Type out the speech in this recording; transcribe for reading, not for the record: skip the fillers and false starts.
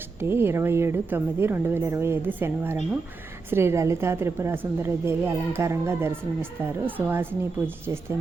27/9/2025 శనివారము శ్రీ లలితా త్రిపుర సుందరీదేవి అలంకారంగా దర్శనమిస్తారు. సువాసిని పూజ చేస్తే.